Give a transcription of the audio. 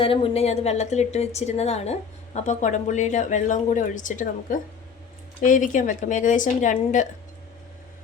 നേരം മുന്നേ ഞാൻ വെള്ളത്തിലിട്ട് വെച്ചിരുന്നതാണ്. അപ്പോൾ കുടംപുളിയുടെ വെള്ളം കൂടി ഒഴിച്ചിട്ട് നമുക്ക് വേവിക്കാൻ വെക്കാം. ഏകദേശം 2